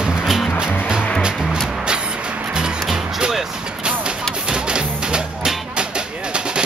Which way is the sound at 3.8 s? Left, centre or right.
Right.